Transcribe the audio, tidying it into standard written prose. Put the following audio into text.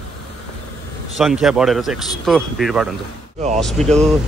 सङ्ख्या बढेर चाहिँ यस्तो भिडभाड हुन्छ। हस्पिटल।